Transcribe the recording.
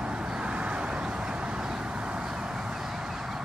(no speech)